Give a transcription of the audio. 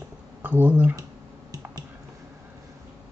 Cloner.